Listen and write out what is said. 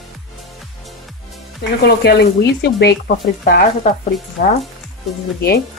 Eu já coloquei a linguiça e o bacon pra fritar, já tá frito já. Eu desliguei.